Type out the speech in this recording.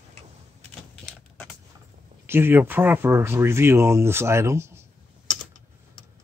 Give you a proper review on this item.